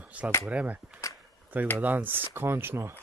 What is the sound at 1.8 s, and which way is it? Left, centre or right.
Speech, right.